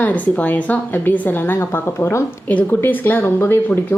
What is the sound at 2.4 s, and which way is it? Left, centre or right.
Speech, left.